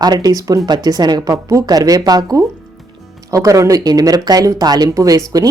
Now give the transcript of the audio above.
అర tea spoon పచ్చిశనగపప్పు, కరివేపాకు, ఒక 2 ఎండుమిరపకాయలు తాలింపు వేసుకుని.